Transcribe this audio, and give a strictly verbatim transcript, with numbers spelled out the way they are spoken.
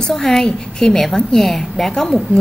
Số hai, khi mẹ vắng nhà, đã có một người.